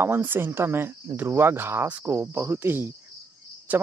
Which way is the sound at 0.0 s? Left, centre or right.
Right.